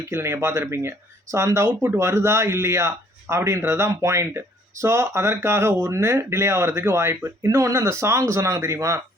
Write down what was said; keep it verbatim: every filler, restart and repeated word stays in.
கீழே நீங்கள் பார்த்துருப்பீங்க. ஸோ அந்த அவுட்புட் வருதா இல்லையா அப்படின்றது தான் பாயிண்ட். ஸோ அதற்காக ஒன்று டிலே ஆகிறதுக்கு வாய்ப்பு. இன்னொன்று, அந்த சாங் சொன்னாங்க தெரியுமா?